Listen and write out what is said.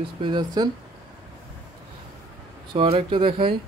পেয়ে যাচ্ছেন। সো আর একটা দেখাই।